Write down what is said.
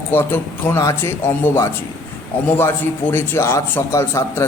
কতক্ষণ আছে অম্বুবাচী? অম্বুবাচী পড়েছে আজ সকাল 7টা।